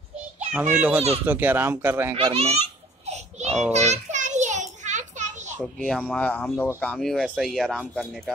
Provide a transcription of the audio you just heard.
हम ही लोग हैं दोस्तों के आराम कर रहे हैं घर में, और क्योंकि हम लोग का काम ही वैसा ही है आराम करने का।